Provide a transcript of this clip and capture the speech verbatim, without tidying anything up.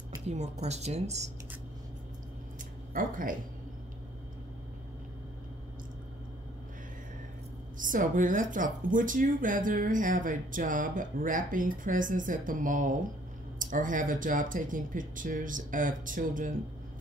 A few more questions. Okay. So we left off. Would you rather have a job wrapping presents at the mall or have a job taking pictures of children?